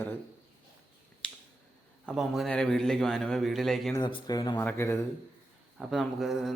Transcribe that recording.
അപ്പോൾ നമുക്ക് നേരെ വീട്ടിലേക്ക് പോകാൻ, വീട്ടിലേക്ക് സബ്സ്ക്രൈബ് ചെയ്യാൻ മറക്കരുത്. അപ്പോൾ നമുക്ക്.